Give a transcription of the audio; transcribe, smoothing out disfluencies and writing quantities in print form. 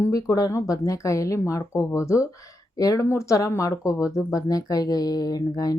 ತುಂಬಿ ಕೂಡ ಬದನೆಕಾಯಲ್ಲಿ ಮಾಡ್ಕೋಬೋದು. 2-3 ಥರ ಮಾಡ್ಕೋಬೋದು ಬದನೆಕಾಯಿಗೆ ಎಣ್ಗಾಯಿನ.